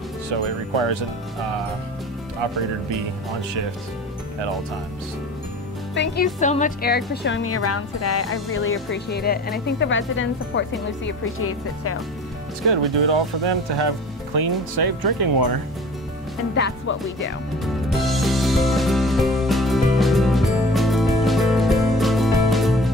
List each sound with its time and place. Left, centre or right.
0.3 s speech: right
5.9 s a woman's voice: centre
13.0 s speech: right
16.5 s speech: centre
17.6 s music: centre